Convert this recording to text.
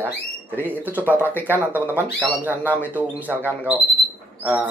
Jadi itu coba praktikkan teman-teman. Kalau misalnya 6 itu misalkan kalau